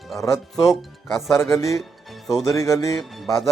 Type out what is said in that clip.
रथचौक, कासार गली, चौधरी गली, बाजार.